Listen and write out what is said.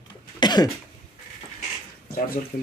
Charger.